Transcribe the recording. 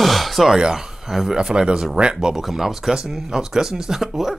Sorry, y'all. I feel like there was a rant bubble coming. I was cussing. What?